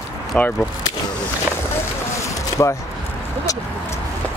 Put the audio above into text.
All right, bro. Bye.